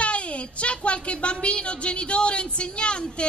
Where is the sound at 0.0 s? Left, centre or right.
Left.